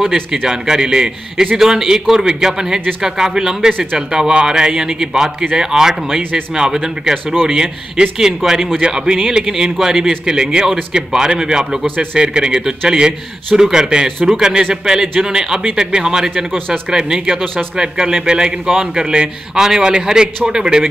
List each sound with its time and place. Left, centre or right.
0.0 s a man's voice: centre
8.7 s a man's voice: right